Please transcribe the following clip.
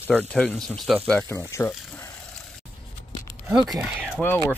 Start toting some stuff back to my truck. Okay, well, we're